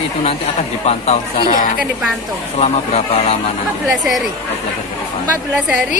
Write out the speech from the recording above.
Itu nanti akan dipantau secara Iya, akan dipantau. Selama berapa lama nanti? 14 hari. 14 hari ke depan. 14 hari.